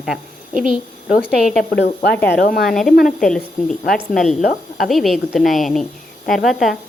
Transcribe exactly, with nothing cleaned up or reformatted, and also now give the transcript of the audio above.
ఇవి రోస్ట్ అయ్యేటప్పుడు వాటి అరోమా అనేది మనకు తెలుస్తుంది, వాటి స్మెల్లో అవి వేగుతున్నాయని. తర్వాత.